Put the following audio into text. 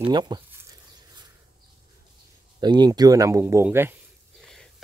Nhóc mà. Tự nhiên chưa nằm buồn buồn cái.